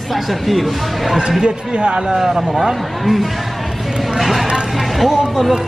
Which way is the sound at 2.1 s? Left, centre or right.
Centre.